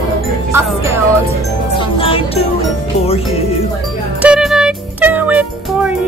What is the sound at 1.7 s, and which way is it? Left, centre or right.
Music, centre.